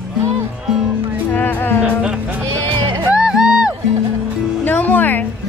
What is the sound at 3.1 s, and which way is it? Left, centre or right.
Music, centre.